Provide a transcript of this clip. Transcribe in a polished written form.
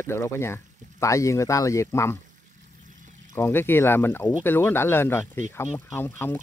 Được đâu cả nhà, tại vì người ta là diệt mầm, còn cái kia là mình ủ cái lúa đã lên rồi thì không.